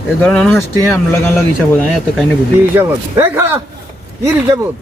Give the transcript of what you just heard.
এই ধরেন অনহাসটি আমরা লাগান লাগ হিসাব হয়, এত কাইনে বুঝি। কি হিসাব? এই খাড়া, কি হিসাব?